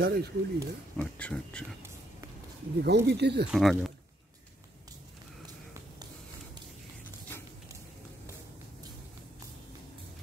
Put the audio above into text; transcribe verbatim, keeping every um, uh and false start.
सारा स्कूल ही है। अच्छा अच्छा, दिखाऊं पीछे से? हाँ।